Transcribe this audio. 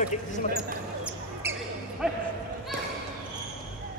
自信持って。はい。